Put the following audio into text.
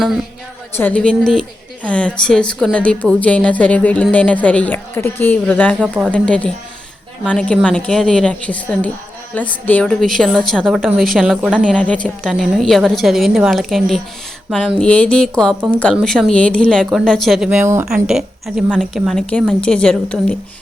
మనం చదివింది, చేసుకున్నది పూజ అయినా సరే, వెళ్ళిందైనా సరే ఎక్కడికి వృధాగా పోదండి. అది మనకే అది రక్షిస్తుంది. ప్లస్ దేవుడి విషయంలో, చదవటం విషయంలో కూడా నేను అదే చెప్తాను. నేను ఎవరు చదివింది వాళ్ళకండి. మనం ఏది కోపం కల్మషం ఏది లేకుండా చదివాము అంటే అది మనకే మంచి జరుగుతుంది.